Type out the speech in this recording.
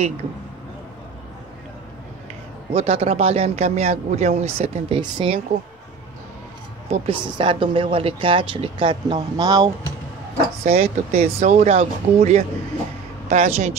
Vou estar trabalhando com a minha agulha 1,75. Vou precisar do meu alicate, alicate normal, certo? Tesoura, agulha, pra gente.